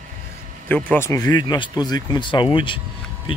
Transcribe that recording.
Até o próximo vídeo, nós todos aí com muita saúde.